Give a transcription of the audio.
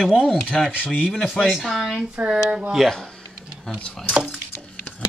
I won't, actually, even if I... It's fine for what? Yeah, that's fine.